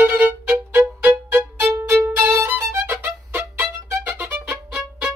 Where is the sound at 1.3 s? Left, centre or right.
Right.